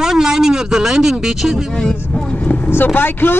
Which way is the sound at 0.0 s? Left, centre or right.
Centre.